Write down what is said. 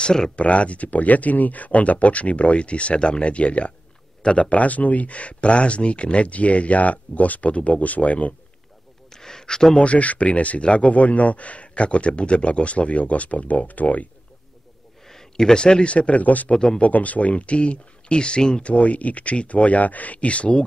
Srp raditi po ljetini, onda počni brojiti 7 nedjelja. Tada praznuj praznik nedjelja Gospodu Bogu svojemu. Što možeš, prinesi dragovoljno, kako te bude blagoslovio Gospod Bog tvoj. I veseli se pred Gospodom Bogom svojim ti, i sin tvoj, i kći tvoja, i sluga.